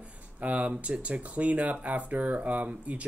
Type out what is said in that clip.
To clean up after each